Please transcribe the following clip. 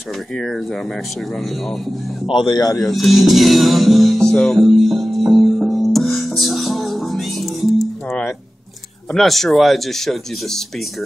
Over here that I'm actually running all the audio through. So, all right. I'm not sure why I just showed you the speaker.